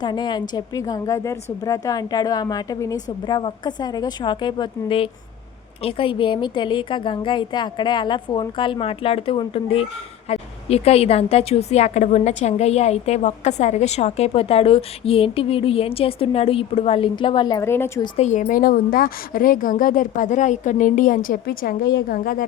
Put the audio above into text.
తనే అని చెప్పి గంగాధర్ సుబ్రాతో అంటాడు. ఆ మాట విని సుబ్రా ఒక్కసారిగా షాక్ అయిపోతుంది. ఇక ఇవేమీ తెలియక గంగ అయితే అక్కడే అలా ఫోన్ కాల్ మాట్లాడుతూ ఉంటుంది. ఇక ఇదంతా చూసి అక్కడ ఉన్న చెంగయ్య అయితే ఒక్కసారిగా షాక్ అయిపోతాడు. ఏంటి వీడు ఏం చేస్తున్నాడు? ఇప్పుడు వాళ్ళ ఇంట్లో వాళ్ళు ఎవరైనా చూస్తే ఏమైనా ఉందా? రే గంగాధర్ పదరా ఇక్కడి నుండి అని చెప్పి చెంగయ్య గంగాధర్.